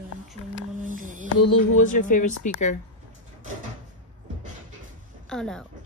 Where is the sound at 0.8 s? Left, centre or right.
Right.